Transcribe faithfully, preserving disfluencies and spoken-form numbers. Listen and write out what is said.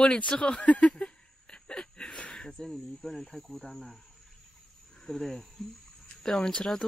我里吃后，在这里你一个人太孤单了，对不对？被我们吃到肚。